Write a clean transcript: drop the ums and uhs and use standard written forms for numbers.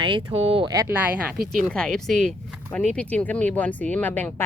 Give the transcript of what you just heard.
นโทร add ไลน์หาพี่จินค่ะ FC วันนี้พี่จินก็มีบอนสีมาแบ่งปัน